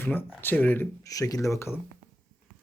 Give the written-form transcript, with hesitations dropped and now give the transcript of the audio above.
Çevirelim. Şu şekilde bakalım.